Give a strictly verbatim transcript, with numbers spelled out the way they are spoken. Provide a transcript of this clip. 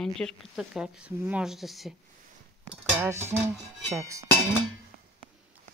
Тенджерката как може да се покаже как стои.